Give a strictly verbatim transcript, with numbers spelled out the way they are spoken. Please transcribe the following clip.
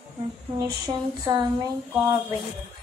Nishant Sami Carving.